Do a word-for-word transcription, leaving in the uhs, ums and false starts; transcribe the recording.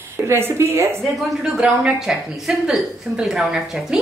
Recipe is? We're going to do groundnut chutney. Simple, simple groundnut chutney.